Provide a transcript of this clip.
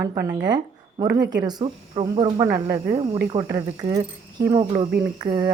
பண்ணுங்கள். முருங்கைக்கீரை சூப் ரொம்ப ரொம்ப நல்லது. முடி கொட்டுறதுக்கு, ஹீமோகுளோபினுக்கு,